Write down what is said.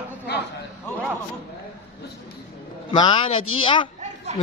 معانا دقيقة.